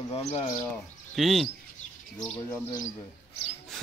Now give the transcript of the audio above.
کی؟ جو کوئی جاندے نہیں پئے۔